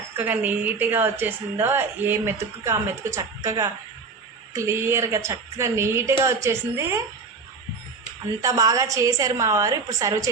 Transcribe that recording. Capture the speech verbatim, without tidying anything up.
చక్కగా నీట్గా వచ్చేసిందో, ఏ మెతుకుకి ఆ మెతుకు చక్కగా క్లియర్గా చక్కగా నీట్గా వచ్చేసింది. అంత బాగా చేశారు మా వారు. ఇప్పుడు సర్వ్.